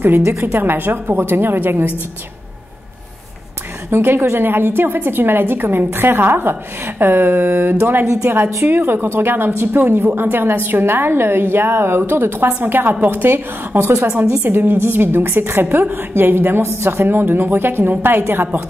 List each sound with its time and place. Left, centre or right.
0.2 s a woman's voice: right
3.9 s a woman's voice: right
13.7 s a woman's voice: right
14.0 s a woman's voice: centre
14.4 s a woman's voice: right